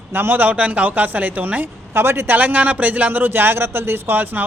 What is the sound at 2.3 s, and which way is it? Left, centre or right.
A man's voice, right.